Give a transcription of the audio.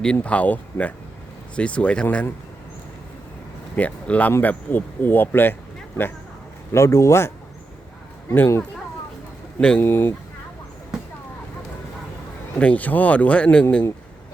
ดินเผานะ สวยๆทั้งนั้น เนี่ยลำแบบอวบๆเลยนะ เราดูว่า หนึ่ง ช่อดูฮะหนึ่ง